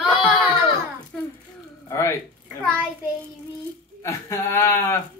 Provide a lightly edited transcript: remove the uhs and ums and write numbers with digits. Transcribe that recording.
All right. Cry baby.